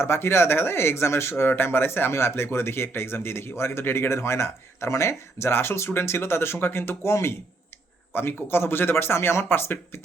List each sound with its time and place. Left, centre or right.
0.0 s speech: left
4.1 s speech: left
8.1 s speech: left